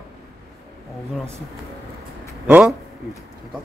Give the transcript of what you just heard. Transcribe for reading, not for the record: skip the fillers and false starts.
어디서 났어? 어?